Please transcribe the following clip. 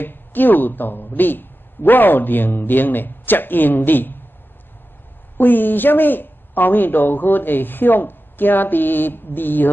救度你，我有能力呢接应你。为什么阿弥陀佛会向行伫弥？